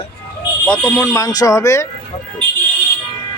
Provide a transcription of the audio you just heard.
কত মন মাংস হবে?